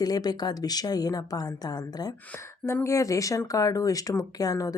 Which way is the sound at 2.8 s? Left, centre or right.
Left.